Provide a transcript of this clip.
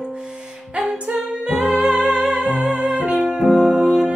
And to many.